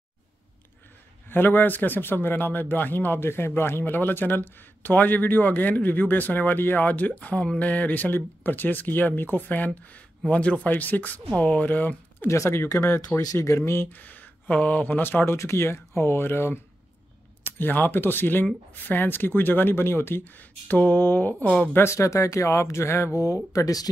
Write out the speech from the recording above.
Hello guys, कैसे हैं आप सब। मेरा नाम है इब्राहिम, आप देख रहे हैं इब्राहिम अल्लाह वाला चैनल। तो आज ये video again review base होने वाली है। आज हमने रिसेंटली परचेज़ किया है मीको फ़ैन 1056 और जैसा कि यूके में थोड़ी सी गर्मी होना स्टार्ट हो चुकी है और यहाँ पे तो सीलिंग फैंस की कोई जगह नहीं बनी होती, तो बेस्ट रहता है कि आप जो है वो पेडिस्ट्रियन।